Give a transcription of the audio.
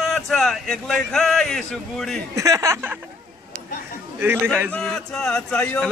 माछा एक्लै खाइस बुढी। एक्लै खाइस बुढी। माछा चाहियो।